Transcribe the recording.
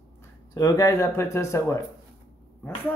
So guys, that puts us at what? That's not